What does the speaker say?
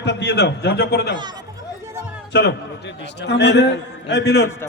দিয়ে দাও, ঝপঝপ করে দাও। চলো। আমাদের এই মিলন।